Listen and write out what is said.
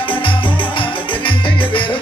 తినింటికి పేరు.